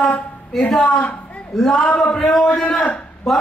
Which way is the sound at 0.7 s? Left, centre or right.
Centre.